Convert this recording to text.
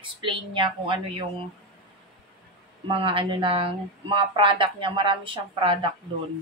Explain niya kung ano yung mga ano ng mga product niya. Marami siyang product doon.